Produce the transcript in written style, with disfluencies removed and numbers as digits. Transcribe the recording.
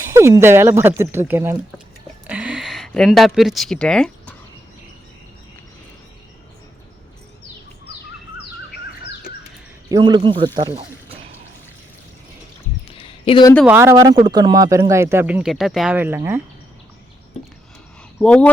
இந்த வேலை பார்த்துட்ருக்கேன் நான். ரெண்டாக பிரிச்சுக்கிட்டேன். இவங்களுக்கும் கொடுத்துர்லாம். இது வந்து வார வாரம் கொடுக்கணுமா பெருங்காயத்தை அப்படின்னு கேட்டால் தேவையில்லைங்க. ஒவ்வொரு